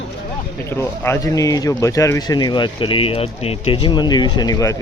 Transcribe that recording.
મિત્રો, આજની જો બજાર વિશેની વાત કરીએ, આજની તેજી મંદી વિશેની વાત.